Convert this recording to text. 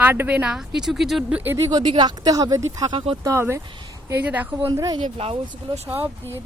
আটবে না, কিছু কিছু এদিক ওদিক রাখতে হবে, দিয়ে ফাঁকা করতে হবে। এই যে দেখো বন্ধুরা, এই যে ব্লাউজগুলো সব দিয়ে।